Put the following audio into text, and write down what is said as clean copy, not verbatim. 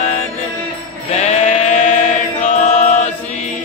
बैठो।